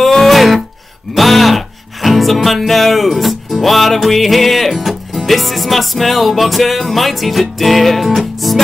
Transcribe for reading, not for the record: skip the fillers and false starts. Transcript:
With my hands on my nose, what have we here? This is my smell box, a mighty dear.